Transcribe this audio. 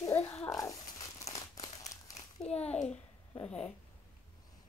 Really hard. Yay. Okay.